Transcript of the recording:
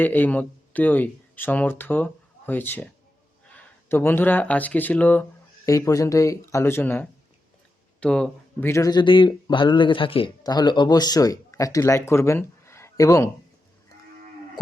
এই মতই সমর্থ হয়েছে। তো বন্ধুরা, আজকে ছিল এই পর্যন্তই আলোচনা। তো ভিডিওটি যদি ভালো লেগে থাকে তাহলে অবশ্যই একটি লাইক করবেন এবং।